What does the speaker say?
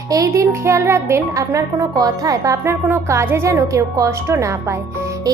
এই দিন খেয়াল রাখবেন আপনার কোনো কথায় বা আপনার কোনো কাজে যেন কেউ কষ্ট না পায়।